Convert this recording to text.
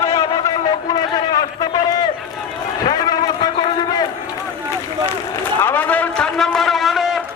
আমাদের লোকগুলো যেন আসতে পারে সেই ব্যবস্থা করে দিবেন। আমাদের 4 নম্বর ওয়ার্ডের।